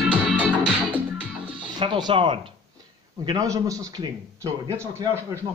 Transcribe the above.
Fetter Sound. Und genauso muss das klingen. So, und jetzt erkläre ich euch noch.